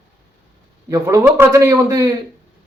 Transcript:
எவ்வளவோ பிரச்சனையை வந்து.